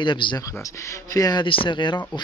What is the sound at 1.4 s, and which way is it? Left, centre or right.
Speech, left.